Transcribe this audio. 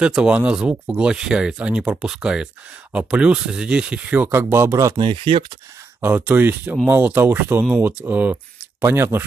этого она звук поглощает, а не пропускает. А плюс здесь еще как бы обратный эффект, то есть мало того, что, ну вот, понятно,